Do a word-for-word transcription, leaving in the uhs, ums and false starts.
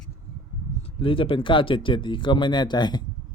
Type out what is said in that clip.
หรือจะเป็น เก้าเจ็ดเจ็ด อีกก็ไม่แน่ใจ